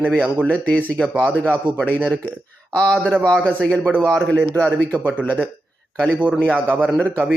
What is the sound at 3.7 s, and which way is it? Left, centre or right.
Speech, right.